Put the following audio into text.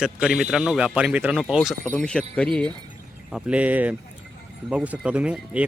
शेतकरी मित्रांनो, व्यापारी मित्रांनो, पाहू शकता तुम्ही, शेतकरी आहे आपले, बघू शकता तुम्ही एक.